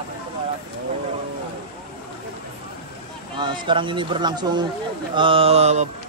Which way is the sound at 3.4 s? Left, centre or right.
Centre.